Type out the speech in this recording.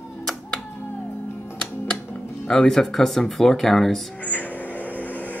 I at least have custom floor counters.